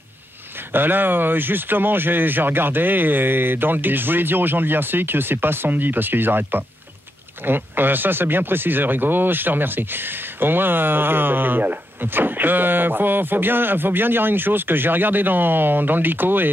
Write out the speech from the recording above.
Là, justement, j'ai regardé et dans le Et je voulais dire aux gens de l'IRC que c'est pas Sandy parce qu'ils arrêtent pas. Ça, c'est bien précisé, Rigo, je te remercie. Au moins, Ok, bah, génial. Faut bien dire une chose que j'ai regardé dans le dico et.